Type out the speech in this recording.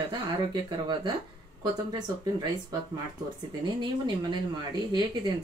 ಆರೋಗ್ಯಕರವಾದ ಕೊತ್ತಂಬರಿ ಸೊಪ್ಪಿನ ರೈಸ್ ಬಾತ್ ಮಾಡಿ ತೋರಿಸಿದ್ದೀನಿ. ನೀವು ನಿಮ್ಮ ಮನೇಲಿ ಮಾಡಿ ಹೇಗಿದೆ ಅಂತ.